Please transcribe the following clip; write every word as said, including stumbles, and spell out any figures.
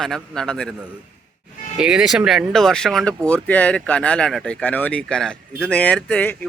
നടന്നിരുന്നത്. ഏകദേശം രണ്ട് വർഷം കൊണ്ട് പൂർത്തിയായ ഒരു കനാലാണ് കേട്ടോ ഈ കനോലി കനാൽ. ഇത് നേരത്തെ.